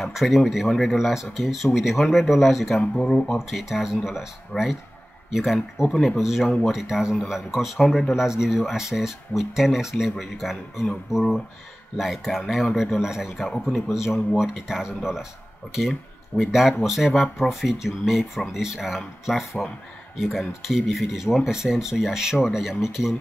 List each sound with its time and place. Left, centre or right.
0.0 s speech: centre
2.8 s speech: centre
3.3 s speech: centre
16.3 s speech: centre